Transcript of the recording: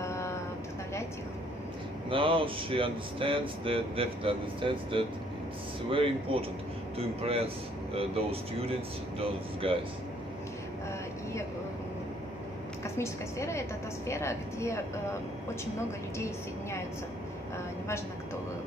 Вдохновлять их. Now she understands that, definitely understands that it's very important to impress those students, those guys. И космическая сфера — это та сфера, где очень много людей соединяются. Неважно, кто.